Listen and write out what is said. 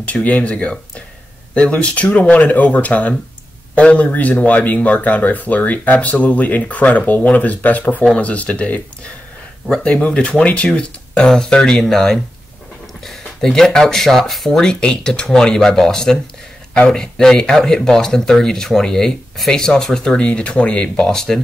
2 games ago. They lose 2-1 in overtime. Only reason why being Marc-Andre Fleury. Absolutely incredible. One of his best performances to date. They move to 22-30-9. They get outshot 48-20 by Boston. They out-hit Boston 30-28. Faceoffs were 30-28 Boston.